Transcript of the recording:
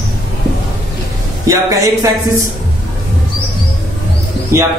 ये आपका x axis, ये आपका।